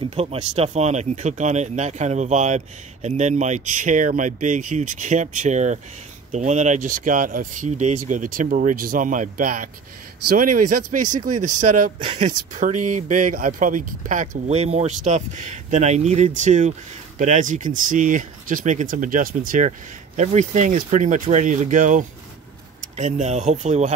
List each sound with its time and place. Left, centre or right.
0.0 s speech: right